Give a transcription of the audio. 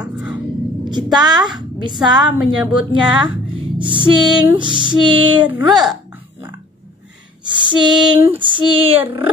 Kita bisa menyebutnya 星期日. Nah, 星期日.